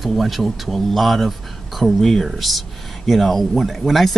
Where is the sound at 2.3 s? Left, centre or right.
Centre.